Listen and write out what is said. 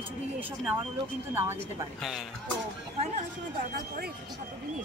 চুড়ি এইসব নেওয়ার হলেও কিন্তু নেওয়া যেতে পারে। হ্যাঁ। তো হয় না অনেক সময় দরকার পড়ে ছোটোখাটো জিনিস।